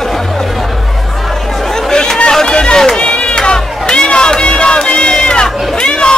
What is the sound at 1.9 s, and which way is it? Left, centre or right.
Chatter, left.